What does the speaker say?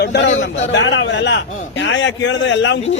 ದೊಡ್ಡವ್ರು ನಮ್ಗೆ. ಬೇಡ ಅವೆಲ್ಲ. ನ್ಯಾಯ ಕೇಳಿದ್ರೆ ಎಲ್ಲ.